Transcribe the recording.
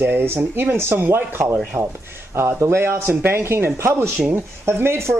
Days, and even some white-collar help. The layoffs in banking and publishing have made for